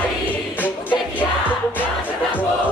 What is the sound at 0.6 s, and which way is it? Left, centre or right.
Music, left.